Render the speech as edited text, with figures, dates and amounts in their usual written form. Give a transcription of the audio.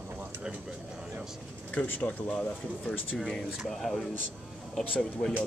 Everybody behind us. Coach talked a lot after the first two games about how he was upset with the way y'all